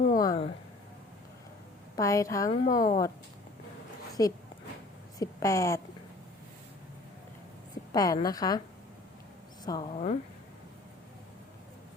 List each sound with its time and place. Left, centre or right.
0.2 s speech: left
2.0 s a woman's voice: centre
2.6 s speech: left
4.2 s a woman's voice: centre
7.9 s a woman's voice: centre
9.6 s a woman's voice: centre
9.9 s speech: left